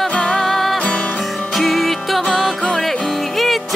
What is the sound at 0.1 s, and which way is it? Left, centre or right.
Music, left.